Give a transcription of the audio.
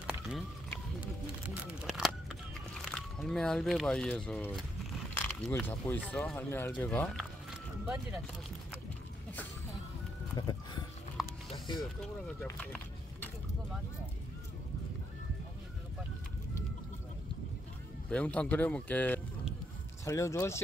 응? 할매 할배 바위에서 이걸 잡고 있어? 할매 할배가? 금반지나 주웠으면 좋겠네. 나 이거 동그란 거 잡고. 이게 그거 많고. 어머니 똑같이. 매운탕 끓여 먹게. 살려줘.